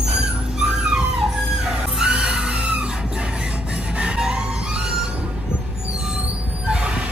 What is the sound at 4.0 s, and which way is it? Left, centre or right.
Music, centre.